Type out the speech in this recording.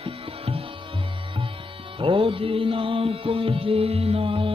हो जीना कोई जीना।